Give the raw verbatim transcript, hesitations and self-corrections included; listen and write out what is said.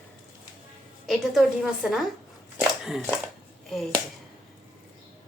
এটা তো ডিম আছে না? হ্যাঁ। এই যে।